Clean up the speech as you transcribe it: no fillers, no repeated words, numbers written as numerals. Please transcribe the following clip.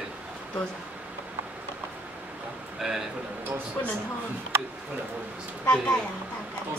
多少？不能透露。不能问。大概啊，大概。